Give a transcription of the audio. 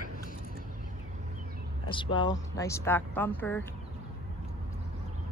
As well, nice back bumper.